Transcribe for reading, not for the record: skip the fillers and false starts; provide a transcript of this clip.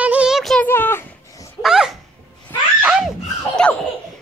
Here, Ah! And go.